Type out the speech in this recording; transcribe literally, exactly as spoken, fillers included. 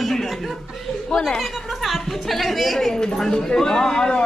कौन है?